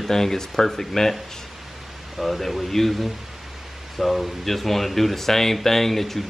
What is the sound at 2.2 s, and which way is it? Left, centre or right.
Speech, centre.